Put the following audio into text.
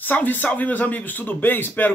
Salve, salve, meus amigos, tudo bem? Espero